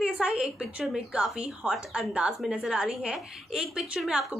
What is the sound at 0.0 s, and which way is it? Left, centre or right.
A woman's voice, centre.